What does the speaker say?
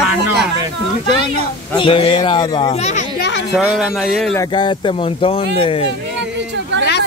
De veras, va. Solo la Nayeli acá este montón de...